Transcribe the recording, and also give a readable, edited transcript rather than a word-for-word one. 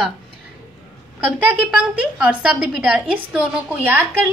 कविता की पंक्ति और शब्द पिटारा, इस दोनों को याद कर।